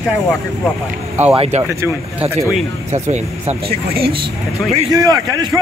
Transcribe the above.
Skywalker grew up on? Oh, I don't. Tatooine. Tatooine. Tatooine. Something. Is it Queens? Tatooine. Queens, New York. That is correct.